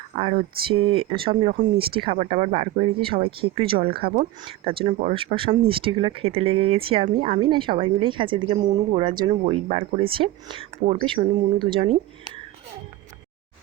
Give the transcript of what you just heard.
আর হচ্ছে সব রকম মিষ্টি খাবার টাবার বার করে রেখেছি, সবাই খেয়ে একটু জল খাবো, তার জন্য পরস্পর সব মিষ্টিগুলো খেতে লেগে গেছি। আমি না সবাই মিলেই খাচ্ছি। এদিকে মনু পড়ার জন্য বই বার করেছে, পড়বে সোনু মনু দুজনেই।